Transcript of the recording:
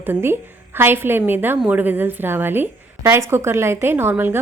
అవుతుంది. High flame మీద 3 whistles రావాలి. రైస్ కుక్కర్లో అయితే నార్మల్గా